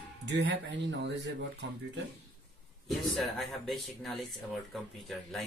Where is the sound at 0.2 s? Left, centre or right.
Right.